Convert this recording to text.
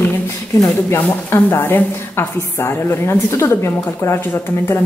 Che noi dobbiamo andare a fissare. Allora, innanzitutto dobbiamo calcolarci esattamente la